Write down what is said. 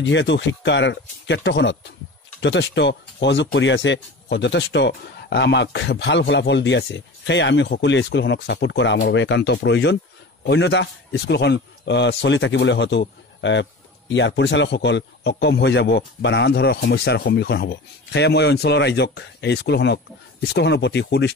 যিহেতু শিক্ষাৰ ক্ষেত্ৰখনত যথেষ্ট সহযোগ কৰি আছে, যথেষ্ট আমাক ভাল ফলাফল দি আছে, সেয়ে আমি সকলোৱে স্কুলখনক ছাপোৰ্ট কৰা আমাৰ বাবে একান্ত প্ৰয়োজন। অন্যথা স্কুলখন চলি থাকিবলৈ হয়তো ইয়াৰ পৰিচালকসকল অক্ষম হৈ যাব বা নানান ধৰণৰ সমস্যাৰ সন্মুখীন হ'ব। সেয়ে মই অঞ্চলৰ ৰাইজক এই স্কুলখনৰ প্ৰতি সুদৃষ্টি।